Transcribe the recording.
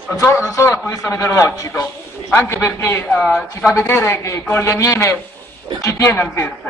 Non solo dal punto di vista meteorologico, anche perché ci fa vedere che Colli Aniene ci tiene al verde.